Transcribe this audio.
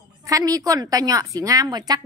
คันมีก้นตะเหยาะสิงามบ่จัก